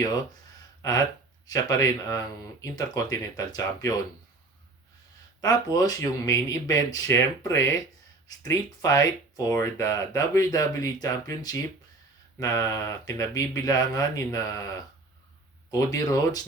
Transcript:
At siya pa rin ang Intercontinental Champion. Tapos, yung main event, syempre, street fight for the WWE Championship na kinabibilangan ni na Cody Rhodes.